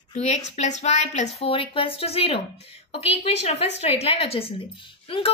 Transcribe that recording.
2x plus y plus 4 equals to 0. ఒక equation of a straight line వచ్చేసింది. ఇంకో